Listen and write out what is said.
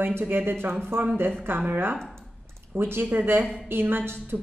Going to get the transform depth camera, which is the depth image to